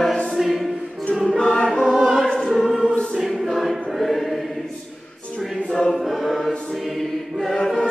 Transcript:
Blessing, tune my heart to sing thy praise. Streams of mercy never.